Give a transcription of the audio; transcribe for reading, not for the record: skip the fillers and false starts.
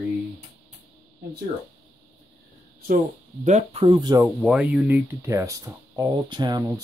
3, and 0. So that proves out why you need to test all channels.